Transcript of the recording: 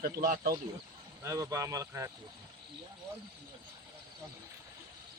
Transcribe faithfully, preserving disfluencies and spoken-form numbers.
तुला आठवतो. नाही बाबा, आम्हाला काय आठवत नाही.